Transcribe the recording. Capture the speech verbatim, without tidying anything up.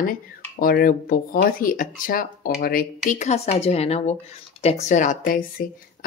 है और बहुत ही अच्छा और एक तीखा सा जो है ना वो टेक्सचर आता है इससे।